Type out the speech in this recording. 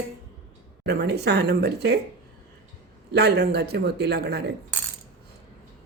प्रमाणे 6 नंबरचे लाल रंगाचे मोती लागणार आहेत.